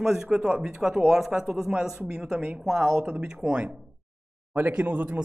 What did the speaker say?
Últimas 24 horas, quase todas as moedas subindo também com a alta do Bitcoin. Olha aqui nos últimos